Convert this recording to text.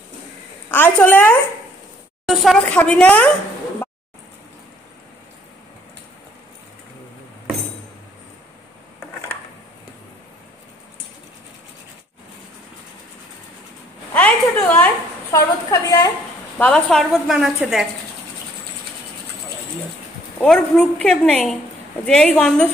আয় চলে আয়, তোর শরবত খাবি না? এই ছোট আয়, শরবত খাবি আয়। বাবা শরবত বানাচ্ছে দেখ, ওর ভ্রুক্ষেপ নেই, যেই গন্ধ।